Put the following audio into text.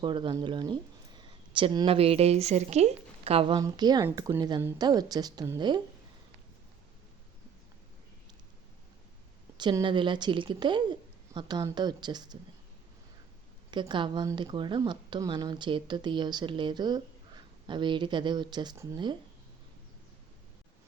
అందులోని చిన్న వేడయ్యేసరికి కవ్వంకి అంటుకునేదంతా వచ్చేస్తుంది. చిన్నది ఇలా చిలికితే మొత్తం అంతా వచ్చేస్తుంది. ఇంకా కవ్వంది కూడా మొత్తం మనం చేతితో తీయవసరం లేదు, ఆ వేడికి అదే వచ్చేస్తుంది.